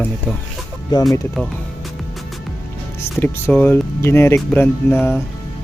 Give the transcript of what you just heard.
Ito. Gamit ito. Stripsol, generic brand na.